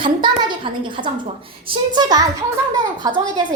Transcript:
간단하게 가는 게 가장 좋아. 신체가 형성되는 과정에 대해서.